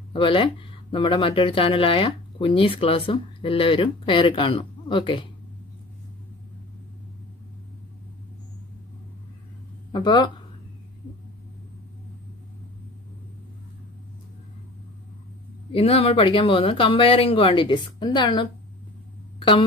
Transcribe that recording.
അതുപോലെ നമ്മുടെ മറ്റൊരു ചാനലായ കുഞ്ഞീസ് ക്ലാസ്സും എല്ലാവരും കയറി കാണണം. ഓക്കെ, അപ്പോൾ ഇന്ന് നമ്മൾ പഠിക്കാൻ പോകുന്നത് കമ്പയറിംഗ് ക്വാണ്ടിറ്റീസ്. എന്താണ്?